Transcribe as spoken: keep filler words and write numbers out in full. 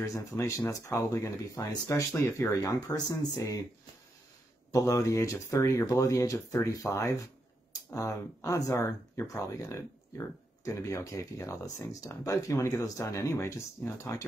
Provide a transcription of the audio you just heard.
There's inflammation, that's probably gonna be fine, especially if you're a young person, say below the age of thirty or below the age of thirty-five. Um, odds are you're probably gonna, you're gonna be okay if you get all those things done. But if you wanna get those done anyway, just you know, talk to